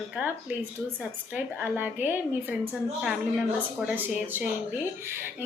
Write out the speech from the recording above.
కనుక please do subscribe. అలాగే మీ friends and family members కూడా షేర్ చేయండి.